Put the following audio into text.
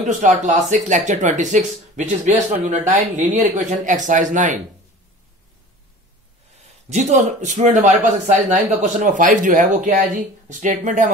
To start class 6 lecture 26 which is based on unit 9 linear equation exercise 9। जी तो student हमारे पास exercise 9 का question number 5 जो है वो क्या है जी, स्टेटमेंट है।